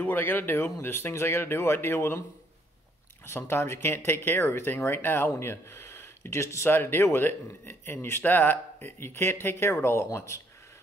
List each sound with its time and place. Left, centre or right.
0.0 s speech: left
3.3 s speech: left